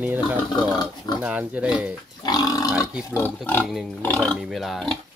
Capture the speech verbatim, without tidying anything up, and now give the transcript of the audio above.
นี้นะครับก็นานๆจะได้ ถ่ายคลิปลงสักทีหนึ่งไม่ค่อยมีเวลา